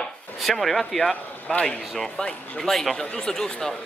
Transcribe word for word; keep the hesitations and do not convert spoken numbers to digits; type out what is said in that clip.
Siamo arrivati a Baiso. Baiso, giusto? Baiso, giusto, giusto.